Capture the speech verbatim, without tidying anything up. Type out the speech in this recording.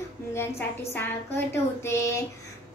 मुंग्यांसाठी साखर ठेवते.